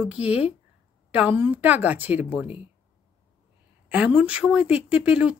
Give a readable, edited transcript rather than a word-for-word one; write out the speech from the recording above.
গিয়ে টামটা গাছের বনে। এমন সময় দেখতে পেল।